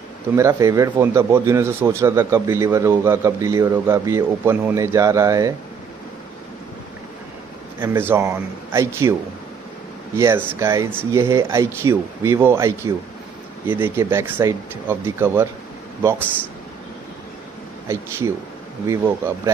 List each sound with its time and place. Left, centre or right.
0.4 s speech: centre
7.8 s speech: centre
10.1 s speech: centre
17.8 s speech: centre